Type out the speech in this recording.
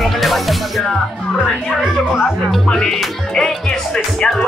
De vainilla, rellena de chocolate con maní, en especial.